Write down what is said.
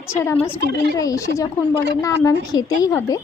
ছাড়া আমার স্টুডেন্টরা এসে যখন বলে না ম্যাম খেতেই হবে।